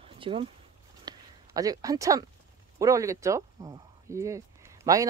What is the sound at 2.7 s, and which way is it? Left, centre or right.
Speech, centre.